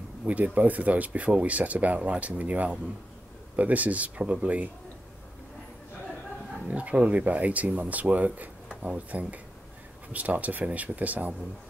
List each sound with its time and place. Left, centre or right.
0.2 s speech: right
6.7 s speech: right